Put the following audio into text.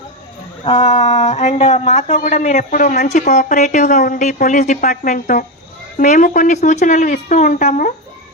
And మాతో కూడా మీరు ఎప్పుడు మంచి కోఆపరేటివ్గా ఉండి పోలీస్ డిపార్ట్మెంట్తో మేము కొన్ని సూచనలు ఇస్తూ ఉంటాము.